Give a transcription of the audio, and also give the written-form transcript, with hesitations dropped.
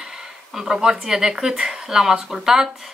În proporție de cât l-am ascultat.